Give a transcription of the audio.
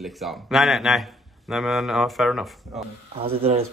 Liksom. Nej, nej, nej. Nej men ja, fair enough. Han sitter där.